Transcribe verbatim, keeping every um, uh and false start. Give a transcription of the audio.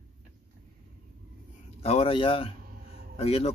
Ahora ya habiendo